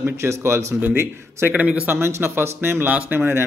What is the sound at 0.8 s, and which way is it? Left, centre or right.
Speech, right.